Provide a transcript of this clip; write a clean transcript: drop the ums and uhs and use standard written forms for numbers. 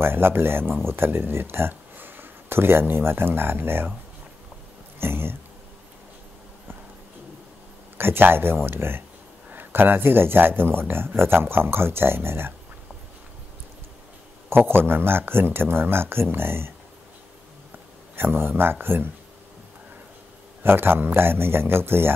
ลับแลเมืองอุตรดิตถ์นะ ทุเรียนมีมาตั้งนานแล้ว อย่างเงี้ย กระจายไปหมดเลย ขณะที่กระจายไปหมดนะเราทำความเข้าใจไหมล่ะ ก็คนมันมากขึ้นจำนวนมากขึ้นไง จำนวนมากขึ้น เราทำได้ไหมอย่างยกตัวอย่าง